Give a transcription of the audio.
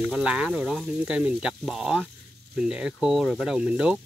Có lá rồi đó, những cây mình chặt bỏ, mình để khô rồi bắt đầu mình đốt.